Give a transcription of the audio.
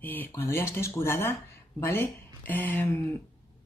Cuando ya estés curada, ¿vale?